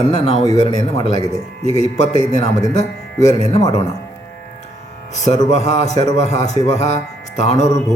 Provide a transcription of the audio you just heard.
ನಾವು ವಿವರಣೆಯನ್ನು ಮಾಡಲಾಗಿದೆ. ಈಗ 25ನೇ ನಾಮದಿಂದ ವಿವರಣೆಯನ್ನು ಮಾಡೋಣ. ಸರ್ವಃ ಶರ್ವಃ ಶಿವಃ ಸ್ಥಾಣುರ್ಭುವ.